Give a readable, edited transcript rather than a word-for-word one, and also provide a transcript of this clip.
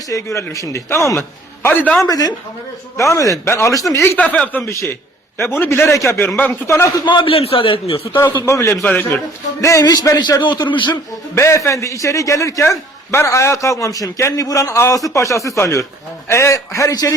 Şeyi görelim şimdi. Tamam mı? Hadi devam edin. Devam edin. Ben alıştım. İlk defa yaptığım bir şey. Ve bunu bilerek yapıyorum. Bakın tutanak tutmama bile müsaade etmiyor. Tutanak tutmama bile müsaade etmiyor. Neymiş? Ben içeride oturmuşum. Beyefendi içeri gelirken ben ayağa kalkmamışım. Kendi buranın ağası paşası sanıyor. Her içeri